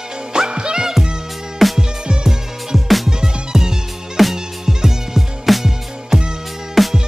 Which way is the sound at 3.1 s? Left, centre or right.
Centre.